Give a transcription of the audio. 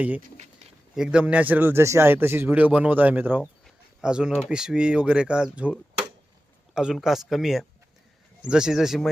एकदम नॅचरल जशी आहे तशीच व्हिडिओ बनवत आहे मित्रांनो. अजून पिशवी वगैरे का अजून कास कमी आहे. जशी जशी.